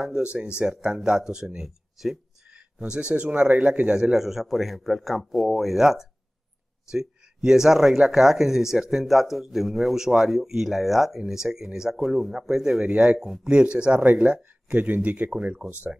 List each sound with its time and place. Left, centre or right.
0.2 s a man's voice: centre
2.5 s speech: centre
4.1 s a man's voice: centre; by 15.6 s right